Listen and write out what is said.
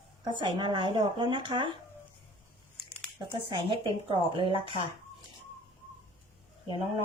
ก็ใส่มาหลายดอกแล้วนะคะ แล้วก็ใส่ให้เต็มกรอบเลยล่ะค่ะ เดี๋ยวน้อง